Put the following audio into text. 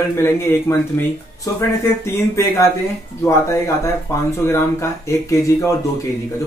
मिलेंगे एक मंथ में ही। सो फ्रेंड, इसके 3 पैक आते हैं, जो आता है एक आता है 500 ग्राम का, 1 kg का और 2 kg का। जो